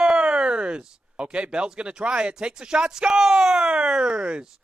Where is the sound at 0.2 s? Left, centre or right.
Right.